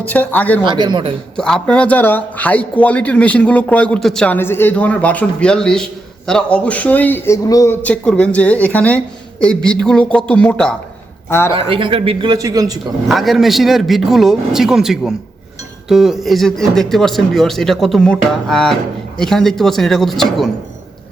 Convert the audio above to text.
হচ্ছে আগের মডেল। আগের মডেল। তো আপনারা যারা হাই কোয়ালিটির মেশিনগুলো ক্রয় করতে চান, এই যে এই ধরনের ভার্সন 42, তারা অবশ্যই এগুলো চেক করবেন যে এখানে এই বিটগুলো কত মোটা, আর আর এখানকার বিটগুলো চিকন চিকন। আগের মেশিনের বিটগুলো চিকন চিকন। তো এই যে দেখতে পাচ্ছেন ভিউয়ার্স, এটা কত মোটা, আর এখানে দেখতে পাচ্ছেন এটা কত চিকন।